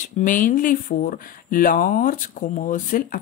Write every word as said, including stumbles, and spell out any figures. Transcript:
Mainly for large commercial.